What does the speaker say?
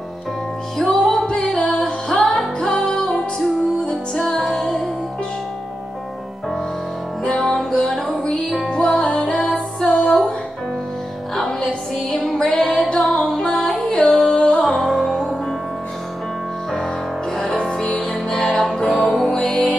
Your bitter heart cold to the touch. Now I'm gonna reap what I sow. I'm left seeing red on my own. Got a feeling that I'm going.